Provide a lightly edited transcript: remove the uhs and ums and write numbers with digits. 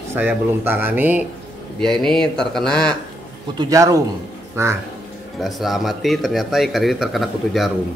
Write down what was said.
Saya belum tangani, dia ini terkena kutu jarum. Nah, udah saya amati ternyata ikan ini terkena kutu jarum.